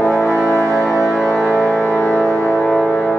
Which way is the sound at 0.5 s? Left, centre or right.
Right.